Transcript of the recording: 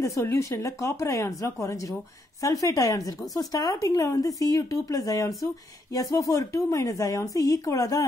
இந்த சொல்யூஷனில் காப்பர் அயான்ஸ்லாம் குறைஞ்சிரும், sulphate ions இருக்கும். ஸோ ஸ்டார்டிங்கில் வந்து Cu2+ அயான்ஸும் SO4 2- அயான்ஸும் ஈக்குவலாக தான்.